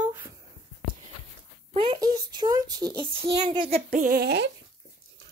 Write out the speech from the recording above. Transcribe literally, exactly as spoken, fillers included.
Where is Georgie? Is he under the bed?